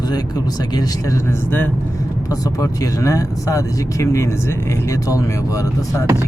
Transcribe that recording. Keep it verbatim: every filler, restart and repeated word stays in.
Kuzey Kıbrıs'a gelişlerinizde pasaport yerine sadece kimliğinizi, ehliyet olmuyor bu arada, sadece